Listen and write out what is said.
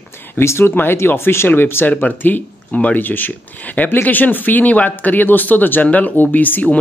વિસ્તૃત માહિતી official website પરથી મળી જશે. એપ્લિકેશન ફીની વાત કરીએ દોસ્તો, તો જનરલ, ઓબીસી.